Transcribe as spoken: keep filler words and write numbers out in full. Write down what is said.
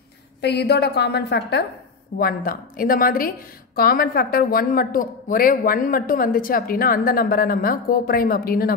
இப்போ இதோட common factor one தான். இந்த மாதிரி common factor one மட்டும், ஒரே ஒன் மட்டும் வந்துச்சு அப்படின்னா அந்த நம்பரை நம்ம கோப்ரைம் அப்படின்னு நம்ம.